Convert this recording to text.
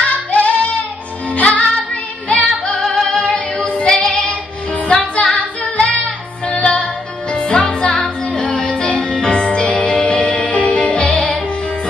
I begged. I remember you said sometimes it lasts in love, but sometimes it hurts instead.